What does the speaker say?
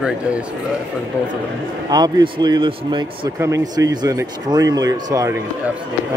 Great days for the both of them. Obviously, this makes the coming season extremely exciting. Absolutely.